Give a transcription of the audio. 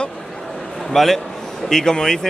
¿Vale? Y como dice